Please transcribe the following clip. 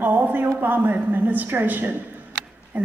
All the Obama administration. And